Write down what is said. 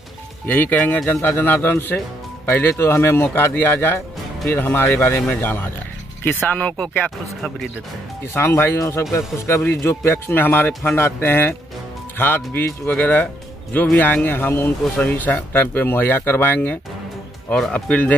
यही कहेंगे जनता जनार्दन से, पहले तो हमें मौका दिया जाए, फिर हमारे बारे में जाना जाए। किसानों को क्या खुशखबरी देते हैं? किसान भाइयों सबका खुशखबरी, जो पैक्स में हमारे फंड आते हैं, खाद बीज वगैरह जो भी आएंगे, हम उनको सही टाइम पे मुहैया करवाएंगे और अपील देंगे।